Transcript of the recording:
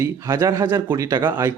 হাজার হাজার কোটি টাকা আয়।